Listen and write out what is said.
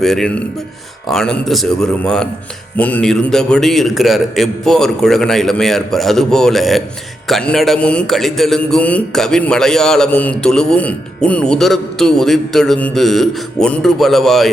பேரின்ப ஆனந்த சிவபெருமான் முன் இருந்தபடி இருக்கிறார். எப்போ அவர் குழகனா இளமையாக இருப்பார். அதுபோல கன்னடமும் கலித்தெலுங்கும் கவின் மலையாளமும் துளுவும் உன் உதரத்து உதித்தெழுந்து ஒன்று பலவாய்.